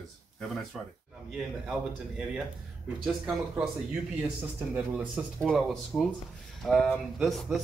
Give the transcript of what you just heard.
Have a nice Friday. I'm here in the Alberton area. We've just come across a UPS system that will assist all our schools. This